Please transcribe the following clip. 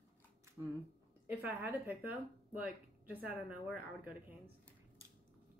If I had to pick though, like just out of nowhere, I would go to Cane's.